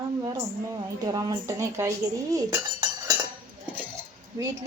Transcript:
நான் வேறு ஒன்றுமே வாங்கிட்டு வராம வந்துட்டேனே காய்கறி. வீட்லேயே.